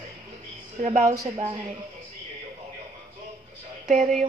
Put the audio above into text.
Trabaho sa bahay. Pero yung